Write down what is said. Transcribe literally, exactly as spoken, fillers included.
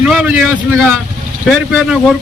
Involve చేయాల్సిందిగా పేరు పేరున కోరు.